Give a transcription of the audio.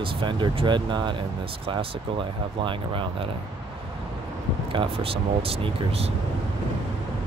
This Fender Dreadnought and this classical I have lying around that I got for some old sneakers.